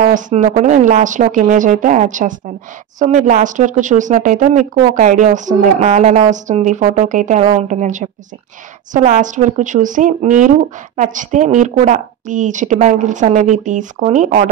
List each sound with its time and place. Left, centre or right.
0.0 s speech: right